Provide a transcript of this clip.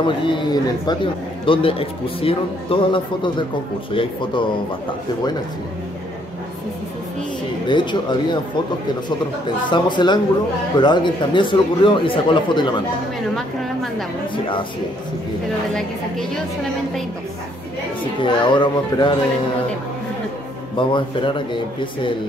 Estamos aquí en el patio donde expusieron todas las fotos del concurso y hay fotos bastante buenas, sí. Sí, de hecho había fotos que nosotros pensamos el ángulo, pero a alguien también se le ocurrió y sacó la foto y la mandó. Menos mal que no las mandamos. Sí, así es. Así que, pero de la que saqué yo solamente hay dos. Así que ahora vamos a esperar, a que empiece el